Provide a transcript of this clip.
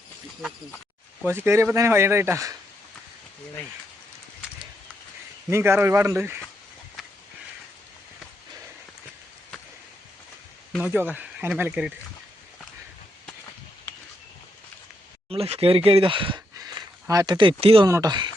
കുറച്ച് കയറിയപ്പോൾ തന്നെ വയ്യണ്ടായിട്ടാ. ഇനിയും കയറാൻ ഒരുപാടുണ്ട്. നോക്കി നോക്കാം അതിന് മേലെ കയറിയിട്ട്. നമ്മൾ കയറി കയറിയതാ ആറ്റത്തെ എത്തി തോന്നണം കേട്ടോ.